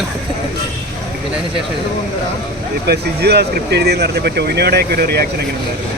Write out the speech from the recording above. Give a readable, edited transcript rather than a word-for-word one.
പിന്നെ അതിന് ശേഷം എഴുതി. ഇപ്പൊ സിജു ആ സ്ക്രിപ്റ്റ് എഴുതിയെന്ന് പറഞ്ഞപ്പോ ടൊവിനോടെയൊക്കെ ഒരു റിയാക്ഷൻ എങ്ങനെ ഉണ്ടായിരുന്നു?